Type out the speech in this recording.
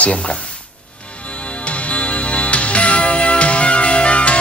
เซียนครับ